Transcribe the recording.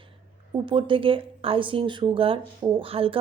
উপর থেকে icing sugar ও হালকা।